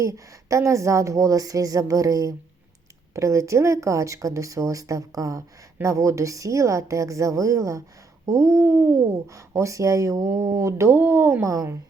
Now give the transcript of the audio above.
Та назад голос свій забери. Прилетіла й качка до свого ставка, на воду сіла та як завила. У, ось я й удома.